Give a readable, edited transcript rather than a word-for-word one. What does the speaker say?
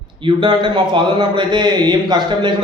YouTube అంటే మా father ఉన్నప్పుడు అయితే ఏం కష్టం లేకుండా.